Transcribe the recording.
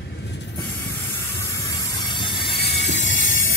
(no speech)